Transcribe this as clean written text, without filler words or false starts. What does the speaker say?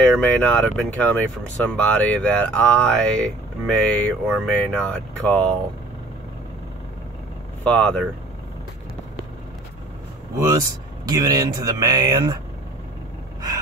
Or may not have been coming from somebody that I may or may not call father. Wuss, giving in to the man.